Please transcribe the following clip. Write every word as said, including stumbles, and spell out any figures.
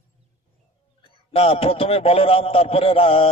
না, প্রথমে বলরাম, তারপরে।